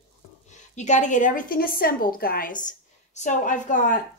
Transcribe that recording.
You got to get everything assembled, guys. So I've got